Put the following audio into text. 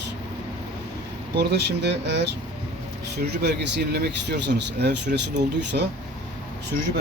Bu arada şimdi eğer sürücü belgesi yenilemek istiyorsanız, eğer süresi dolduysa sürücü